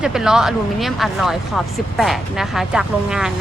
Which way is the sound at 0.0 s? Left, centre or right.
Centre.